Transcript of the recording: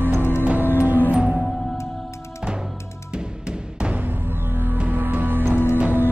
(no speech)